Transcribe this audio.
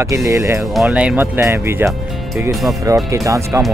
के ले लें, ऑनलाइन मत लें वीज़ा, क्योंकि उसमें फ्रॉड के चांस कम।